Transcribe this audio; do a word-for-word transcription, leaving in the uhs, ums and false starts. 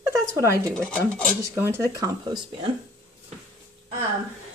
But that's what I do with them. They just go into the compost bin. Um,